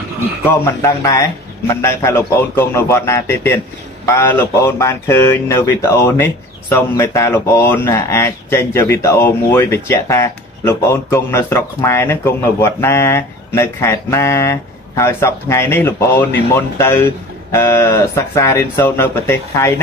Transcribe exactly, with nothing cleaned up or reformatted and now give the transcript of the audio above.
ក៏មិនដឹងដែរ មិនដឹងថាលោកប្អូនគង់នៅវត្តណាទេទៀត។ បើលោកប្អូនបានឃើញនៅវីដេអូនេះ សូមមេត្តាលោកប្អូនអាចចេញជាវីដេអូមួយបញ្ជាក់ថា លោកប្អូនគង់នៅស្រុកខ្មែរហ្នឹង គង់នៅវត្តណា នៅខេត្តណា ហើយសប្តាហ៍ថ្ងៃនេះលោកប្អូននិមន្តទៅសិក្សារៀនសូត្រនៅប្រទេសថៃ។